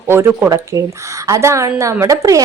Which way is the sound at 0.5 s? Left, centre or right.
Right.